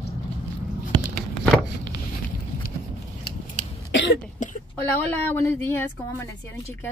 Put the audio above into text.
Hola, hola, buenos días. ¿Cómo amanecieron, chicas?